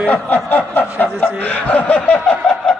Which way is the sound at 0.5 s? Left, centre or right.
Left.